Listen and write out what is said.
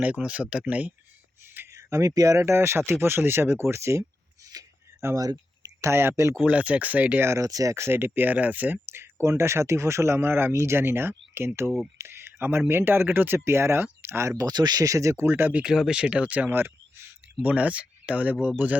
নাই, কোনো ছত্রাক নাই। আমি পেয়ারাটা সাথী ফসল হিসাবে করছি। আমার থাই আপেল কুল আছে এক সাইডে, আর হচ্ছে এক সাইডে পেয়ারা আছে। কোনটা সাথী ফসল আমার আমিই জানি না, কিন্তু আমার মেন টার্গেট হচ্ছে পেয়ারা। আর বছর শেষে যে কুলটা বিক্রি হবে সেটা হচ্ছে আমার বোনাস। তাহলে বোঝা।